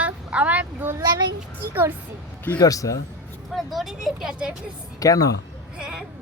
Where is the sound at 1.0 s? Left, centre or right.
Right.